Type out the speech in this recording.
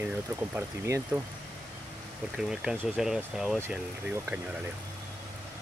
En el otro compartimiento, porque no alcanzó a ser arrastrado hacia el río Cañaveralejo.